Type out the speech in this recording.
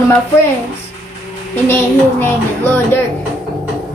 Of my friends, his name is Lil Durk.